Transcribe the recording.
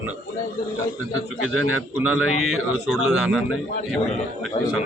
अत्यंत चुकीचं आहे आणि ह्यात कुणालाही सोडलं जाणार नाही हे मी नक्की सांगतो.